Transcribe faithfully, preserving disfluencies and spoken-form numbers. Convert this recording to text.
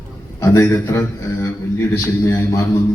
അന്ന് ഇത് എത്ര ഏഹ്, വലിയൊരു സിനിമയായി മാറുമെന്ന്.